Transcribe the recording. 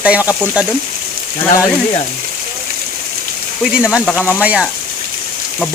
Tayo makapunta doon. Malalim. Yan. Pwede naman, baka mamaya.